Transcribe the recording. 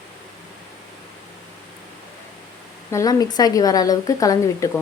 நல்லா மிக்ஸ் ஆகி வர அளவுக்கு கலந்து விட்டுக்கோங்க.